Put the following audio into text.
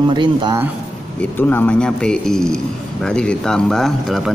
Pemerintah itu namanya PI. Berarti ditambah 8.